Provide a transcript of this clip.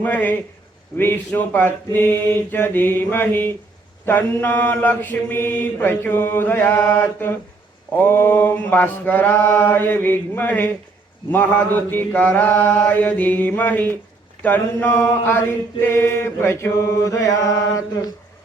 विष्णुपत्नी च धीमहि तन्नो लक्ष्मी प्रचोदयात्. ॐ भास्कराय विद्महे महाद्युतिकराय धीमहि तन्नो आदित्य प्रचोदयात्.